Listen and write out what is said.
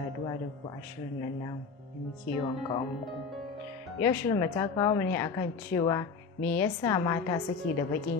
Saduwa da ku a shirin nan namu da muke yawan kawo muku. Yau shirin mu ta kawo mu ne akan cewa me yasa mata suke da baƙin.